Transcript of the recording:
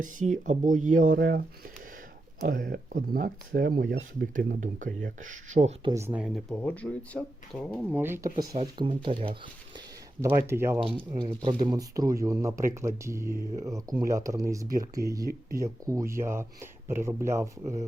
Або EOREA. Однак це моя суб'єктивна думка. Якщо хтось з нею не погоджується, то можете писати в коментарях. Давайте я вам продемонструю на прикладі акумуляторної збірки, яку я переробляв.